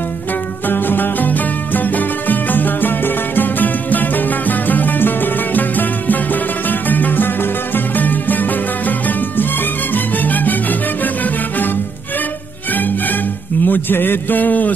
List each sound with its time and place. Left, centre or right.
0.7 s music: left
12.7 s music: left
13.7 s a man's voice: left